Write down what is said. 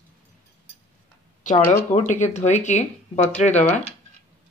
ଚାଉଳକୁ ଟିକେ ଧୋଇକି ବତୁରେଇ ଦେବା।